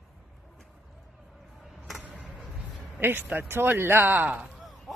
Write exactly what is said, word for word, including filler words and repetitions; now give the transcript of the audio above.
Esta chola.